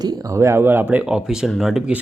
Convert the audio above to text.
હવે આગળ આપણે ઓફિશિયલ નોટિફિકેશન.